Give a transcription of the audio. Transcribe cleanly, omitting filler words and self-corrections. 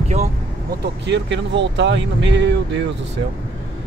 Aqui, ó, motoqueiro querendo voltar ainda, meu Deus do céu.